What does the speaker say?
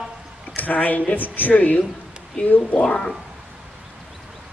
Kind of tree do you want?